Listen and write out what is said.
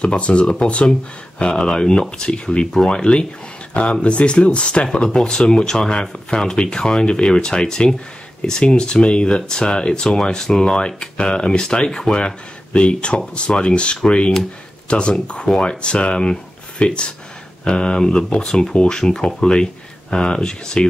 The buttons at the bottom, although not particularly brightly. There's this little step at the bottom which I have found to be kind of irritating. It seems to me that it's almost like a mistake where the top sliding screen doesn't quite fit the bottom portion properly. As you can see.